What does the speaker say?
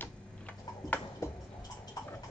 (no speech)